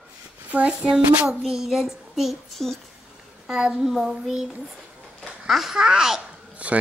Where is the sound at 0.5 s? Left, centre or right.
Right; by 2.4 s centre.